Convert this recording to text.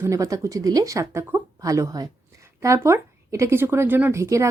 ধনেপাতা কুচি দিলে স্বাদটা খুব ভালো হয়। তারপর এটা কিছুক্ষণের জন্য ঢেকে রাখবো।